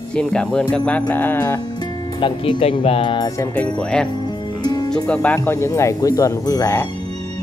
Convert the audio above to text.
Xin cảm ơn các bác đã đăng ký kênh và xem kênh của em. Chúc các bác có những ngày cuối tuần vui vẻ.